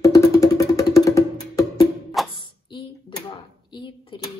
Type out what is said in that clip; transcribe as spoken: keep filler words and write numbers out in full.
Раз, и два, и три.